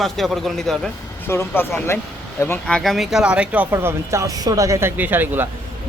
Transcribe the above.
আসলে অফারগুলো নিতে পারবেন, showroom plus online. এবং আগামীকাল আরেকটা অফার পাবেন, 400 টাকায় থাকবে এই শাড়িগুলো।